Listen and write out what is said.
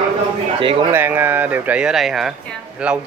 Chị cũng đang điều trị ở đây hả? Lâu.